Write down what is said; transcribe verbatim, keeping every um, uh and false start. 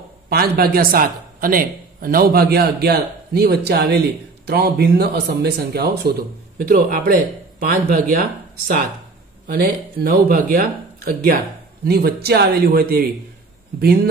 પાંચ ભાગ્યા સાત અને નવ ભાગ્યા અગિયારની વચ્ચે આવેલી ત્રણ ભિન્ન અસમ્ય સંખ્યાઓ શોધો. મિત્રો, આપણે પાંચ ભાગ્યા સાત અને નવ ભાગ્યા અગિયારની વચ્ચે આવેલી હોય તેવી ભિન્ન.